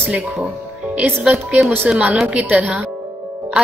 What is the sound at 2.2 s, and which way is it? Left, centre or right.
Speech, right.